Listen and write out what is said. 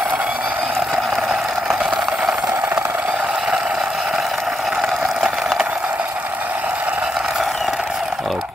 Okay.